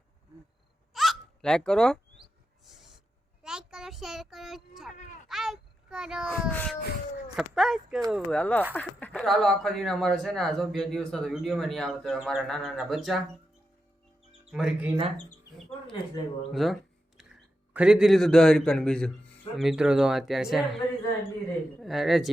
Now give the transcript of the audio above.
Like કરો. Like કરો, share કરો, સબસ્ક્રાઇબ કરો. સબસ્ક્રાઇબ કરો. હાલો હાલો, આખો દિવસ અમારે છે ને આ જો 2 દિવસ તો વિડીયોમાં નહીં આવે તો અમારા નાના નાના બચ્ચા મરઘીના જો ખરીદી લીધું 10 રૂપિયાનું બીજું. મિત્રો, તો અત્યારે છે ને અરે.